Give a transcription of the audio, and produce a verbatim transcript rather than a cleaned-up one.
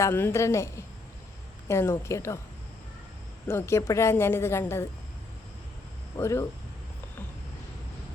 ചന്ദ്രനെ ഇങ്ങനെ നോക്കി കേട്ടോ. നോക്കിയപ്പോഴാണ് ഞാനിത് കണ്ടത്. ഒരു.